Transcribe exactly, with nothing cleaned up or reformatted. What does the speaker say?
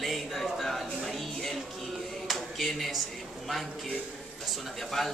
Leida, está Limarí, Elqui, eh, Cauquenes, eh, Pumanque, las zonas de Apalta.